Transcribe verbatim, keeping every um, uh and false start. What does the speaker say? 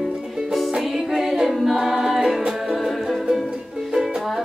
A secret in my room. I